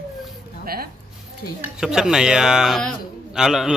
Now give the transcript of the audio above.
Xúc xích này.